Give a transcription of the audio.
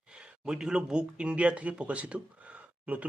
বইটি হলো বুক ইন্ডিয়া থেকে প্রকাশিত। নতুন।